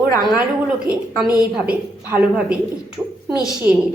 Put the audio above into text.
রাঙা আলুগুলোকে আমি এইভাবে ভালোভাবে একটু মিশিয়ে নিলাম।